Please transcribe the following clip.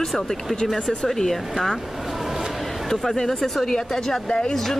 Tem que pedir minha assessoria, tá? Tô fazendo assessoria até dia 10 de